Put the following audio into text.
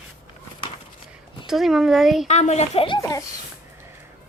Tutaj mamy dalej. A może przeczytasz?